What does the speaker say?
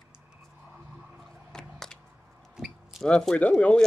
Halfway done. We only